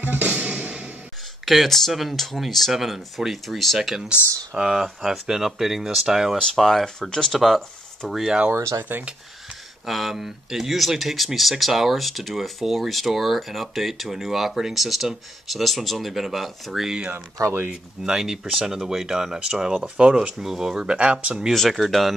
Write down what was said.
Okay, it's 7:27 and 43 seconds. I've been updating this to iOS 5 for just about 3 hours, I think. It usually takes me 6 hours to do a full restore and update to a new operating system, so this one's only been about 3. I'm probably 90% of the way done. I still have all the photos to move over, but apps and music are done.